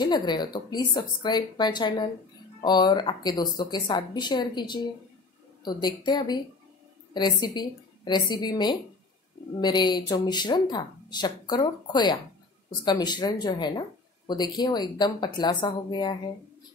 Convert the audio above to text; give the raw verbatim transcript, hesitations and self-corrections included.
लग रहे हो तो please subscribe my channel और आपके दोस्तों के साथ भी शेयर कीजिए। तो देखते हैं अभी रेसिपी। रेसिपी में मेरे जो मिश्रण था शक्कर और खोया, उसका मिश्रण जो है ना वो देखिए वो एकदम पतला सा हो गया है।